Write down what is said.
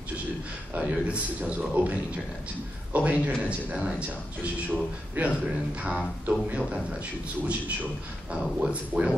就是有一个词叫做 Open Internet。Open Internet 简单来讲，就是说任何人他都没有办法去阻止说，我用。